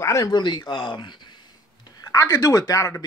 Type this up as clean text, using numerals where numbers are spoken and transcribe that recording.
I didn't really, I could do without it, to be